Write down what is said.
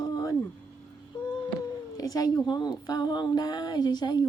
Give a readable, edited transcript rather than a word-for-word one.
น ใช้ใช้อยู่ห้องเฝ้าห้องได้ใช้ใช้อยู่